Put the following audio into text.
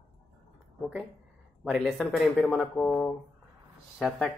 Okay, మరి lesson పేరు ఏం పేరు మనకు?